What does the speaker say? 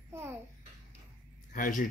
Hey. How's your